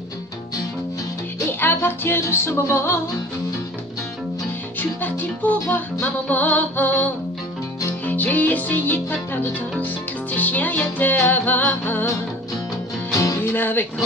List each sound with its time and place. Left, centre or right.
1.4 s music: left
4.7 s music: left
13.4 s music: left